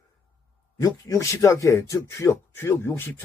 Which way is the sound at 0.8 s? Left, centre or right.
Left.